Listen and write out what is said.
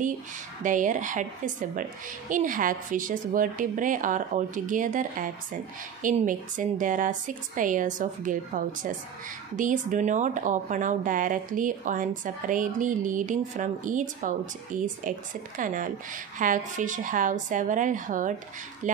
Their head visible. In hagfishes, vertebrae are altogether absent. In Myxine, there are 6 pairs of gill pouches. These do not open out directly and separately leading from each pouch is exit canal. Hagfish have several heart.